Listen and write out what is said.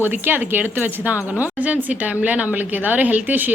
ஒதுக்கி அதுக்கு எடுத்து வச்சு தான் ஆகணும். எமர்ஜென்சி டைமில் நம்மளுக்கு ஏதாவது ஹெல்த் இஷ்யூ.